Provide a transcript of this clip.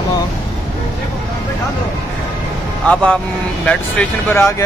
अब हम metro station पर आ गए।